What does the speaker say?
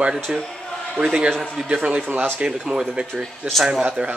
Or two. What do you think you guys have to do differently from last game to come away with a victory, this time at their house?